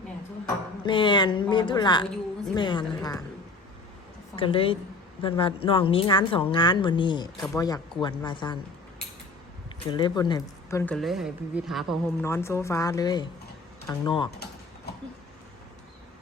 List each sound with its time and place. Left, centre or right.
0.9 s a woman's voice: centre
4.4 s a woman's voice: centre
9.9 s a woman's voice: centre